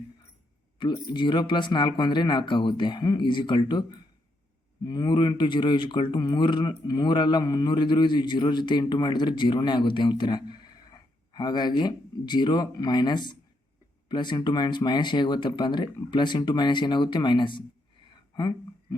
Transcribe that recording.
0 plus 4 ಅಂದರೆ 4 ಆಗುತ್ತೆ. Is equal to 3 into 0 is equal to 3. ಮೂರಲ್ಲ, 300 ಇದ್ದರೂ ಇದು ಜೀರೋ ಜೊತೆ ಇಂಟು ಮಾಡಿದರೆ ಜೀರೋನೇ ಆಗುತ್ತೆ ಉತ್ತರ. ಹಾಗಾಗಿ 0 minus plus into minus minus ಹೇಗೆ ಗೊತ್ತಪ್ಪ ಅಂದರೆ, plus into minus ಏನಾಗುತ್ತೆ? ಮೈನಸ್. ಹಾಂ.